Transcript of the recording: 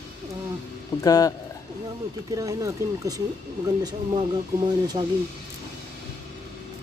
Pagka Kaya mo, titirahin natin kasi maganda sa umaga kumain ng saging.